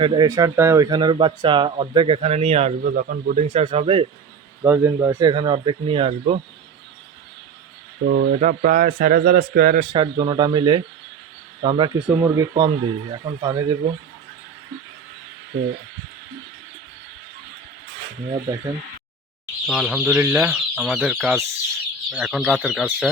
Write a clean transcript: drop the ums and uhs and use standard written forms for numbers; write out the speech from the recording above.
এই শেডটায় ওইখানের বাচ্চা অর্ধেক এখানে নিয়ে আসবো, যখন বোর্ডিং শেষ হবে 10 দিন বয়সে এখানে অর্ধেক নিয়ে আসবো। তো এটা প্রায় 4000 স্কোয়ারের শেড দোনোটা মিলে। তো আমরা কিছু মুরগি কম দিই, এখন পানি দেব। তো আপনারা দেখেন। তো আলহামদুলিল্লাহ আমাদের কাজ এখন রাতের কাজ শেষ।